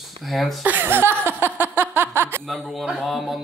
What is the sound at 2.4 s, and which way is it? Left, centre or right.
Speech, centre.